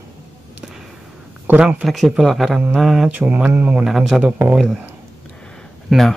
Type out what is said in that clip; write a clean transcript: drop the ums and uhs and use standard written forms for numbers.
Kurang fleksibel karena cuman menggunakan satu coil. Nah,